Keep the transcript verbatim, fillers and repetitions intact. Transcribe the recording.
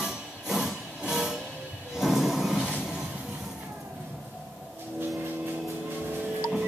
(no speech)